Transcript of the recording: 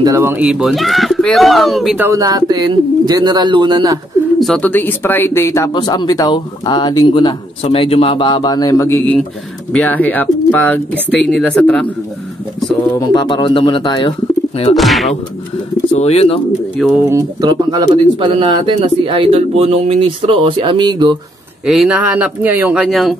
Dalawang ibon. Pero ang bitaw natin, General Luna na. So today is Friday, tapos ang bitaw, linggo na. So medyo mababa na yung magiging biyahe at pag-stay nila sa truck. So magpaparonda muna tayo ngayong araw. So yun no, yung tropang kalapatids pala natin na si Idol Punong Ministro o si Amigo, eh hinahanap niya yung kanyang